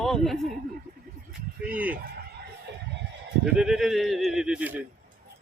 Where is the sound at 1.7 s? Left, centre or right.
Centre.